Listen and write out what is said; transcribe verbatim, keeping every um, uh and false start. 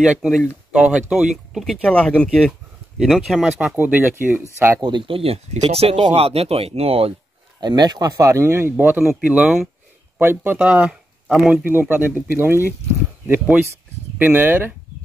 E aí quando ele torra todo, tudo que tinha largando aqui, ele não tinha mais com a cor dele aqui, sai a cor dele todinha. Tem que ser torrado, né, Tony? No óleo. Aí mexe com a farinha e bota no pilão, pode botar a mão de pilão pra dentro do pilão e depois peneira.